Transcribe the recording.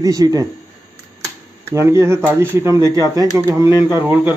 शीटें, यानी कि ऐसे ताज़ी शीट हम लेके आते हैं, क्योंकि हमने इनका रोल कर।